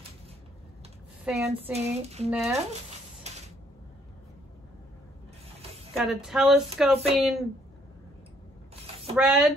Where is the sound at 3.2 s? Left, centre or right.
Right.